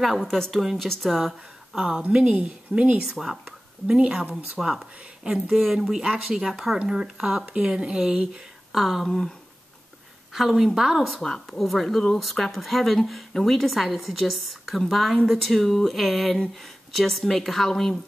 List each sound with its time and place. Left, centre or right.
0.0 s speech: centre
2.1 s a woman's voice: centre
3.1 s a woman's voice: centre
4.6 s a woman's voice: centre
8.7 s speech: centre
10.3 s a woman's voice: centre
11.4 s speech: centre